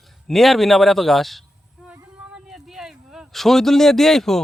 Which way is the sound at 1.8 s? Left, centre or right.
Centre.